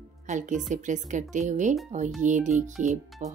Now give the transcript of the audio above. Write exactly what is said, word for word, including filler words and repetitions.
हल्के से प्रेस करते हुए। और ये देखिए।